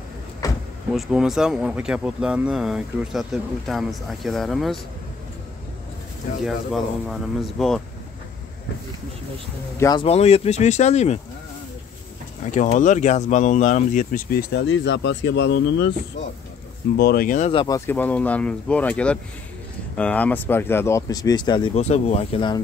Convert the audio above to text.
Xo'sh, bo'lmasam orqa kapotlarni ko'rsatib o'tamiz akalarimiz. Gaz ballonlarimiz bor. Gaz ballon 75 talikmi? Akaxonlar, gaz ballonlarimiz 75 talik, zapaska ballonimiz bor ekan, zapaska ballonlarimiz bor akalar. Hamma Sparklarda 65 talik bo'lsa, bu akalarimiz.